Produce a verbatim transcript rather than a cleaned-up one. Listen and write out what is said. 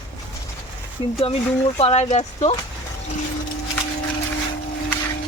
কিন্তু আমি ডুমুর পাড়ায় ব্যস্ত।